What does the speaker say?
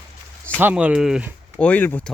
3월 5일부터.